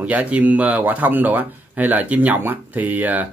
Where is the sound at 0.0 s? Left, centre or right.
Centre.